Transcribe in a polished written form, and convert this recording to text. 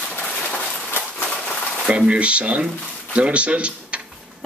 From your son? Is that what it says?